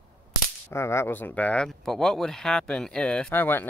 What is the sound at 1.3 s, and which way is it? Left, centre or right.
Speech, left.